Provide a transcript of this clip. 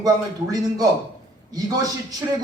영광을 돌리는 것, 이것이 출애굽.